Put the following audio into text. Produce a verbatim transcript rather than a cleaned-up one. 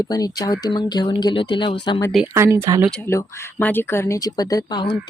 पण इच्छा होती. मग घेऊन गेलो तिला उसामध्ये आणि झालो चालू. माझी करण्याची पद्धत पाहून.